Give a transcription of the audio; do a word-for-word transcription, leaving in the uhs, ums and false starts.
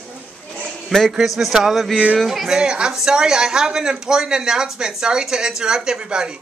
Merry Christmas to all of you. Hey, I'm sorry, I have an important announcement. Sorry to interrupt everybody.